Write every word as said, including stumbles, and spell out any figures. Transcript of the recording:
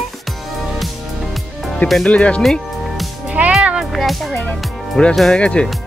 তুই প্যান্ডেলে যাসনি? হ্যাঁ, আমার ঘুরে আসা হয়ে গেছে। ঘুরে আসা হয়ে গেছে।